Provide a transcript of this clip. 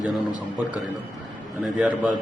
જનોનો સંપર્ક કરેલો અને ત્યારબાદ.